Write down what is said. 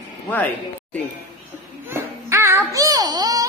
Why? Sing. I'll be.